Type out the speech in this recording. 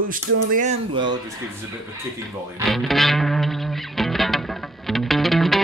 Booster on the end, well, it just gives us a bit of a kicking volume.